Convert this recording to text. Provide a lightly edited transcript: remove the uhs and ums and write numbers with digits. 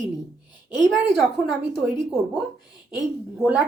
এইবারে যখন আমি তৈরি করব এই গোলা।